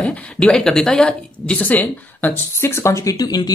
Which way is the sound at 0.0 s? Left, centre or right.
Centre.